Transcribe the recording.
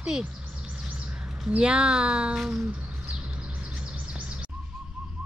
Yum.